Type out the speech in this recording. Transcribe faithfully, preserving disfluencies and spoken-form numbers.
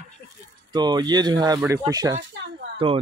तो ये जो है बड़ी खुश है। तो।